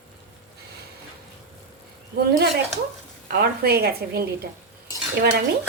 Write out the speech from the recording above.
বন্ধুরা দেখো আমার হয়ে গেছে ভেন্ডিটা। এবার আমি